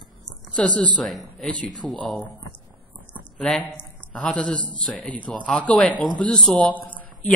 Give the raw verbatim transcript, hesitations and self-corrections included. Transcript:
这是水 H 二 O，对不对？然后这是水 H 二 O。好，各位，我们不是说。